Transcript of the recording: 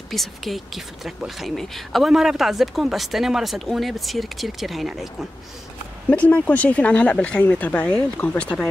Piece of cake كيف بتركبوا الخيمة. أول مرة بتعذبكم، بس ثاني مرة صدقوني بتصير كتير كتير هين عليكم. مثل ما انكم شايفين أنا هلا بالخيمه تبعي، ال Converse تبعي.